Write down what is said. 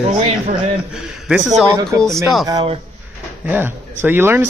We're waiting for him. This is all cool stuff. Power. Yeah. So you learn.